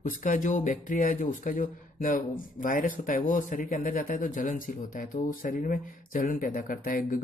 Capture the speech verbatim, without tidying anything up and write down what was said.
उसका जो बैक्टीरिया जो उसका जो वायरस होता है वो शरीर के अंदर जाता है तो जलनशील होता है, तो वो शरीर में जलन पैदा करता है।